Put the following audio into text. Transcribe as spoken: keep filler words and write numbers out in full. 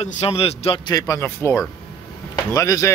Some of this duct tape on the floor. Let his ass.